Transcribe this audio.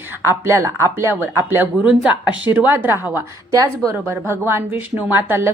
आपल्याला आपल्यावर आपल्या गुरूंचा आशीर्वाद राहावा. त्याचबरोबर भगवान विष्णू, माता.